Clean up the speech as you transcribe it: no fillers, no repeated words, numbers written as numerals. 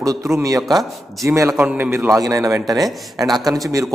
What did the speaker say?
Through మీ యొక్క Gmail అకౌంట్ని మీరు లాగిన్ అయిన వెంటనే అండ్ అక్కడ నుంచి మీరు.